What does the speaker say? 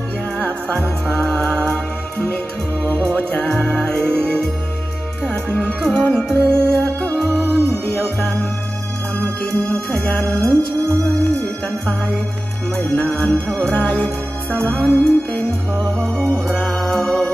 ยากฟันฝ่าไม่ท้อใจ กัดก้อนเกลือก้อนเดียวกันทำกินขยันช่วยกันไป ไม่นานเท่าไรสวรรค์เป็นของเรา